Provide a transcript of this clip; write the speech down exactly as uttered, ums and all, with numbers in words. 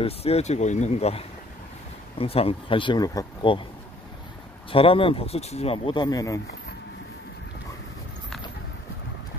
쓰여지고 있는가 항상 관심을 갖고, 잘하면 박수치지만 못하면은.